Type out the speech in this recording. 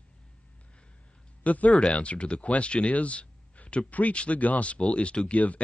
The third answer to the question is, to preach the gospel is to give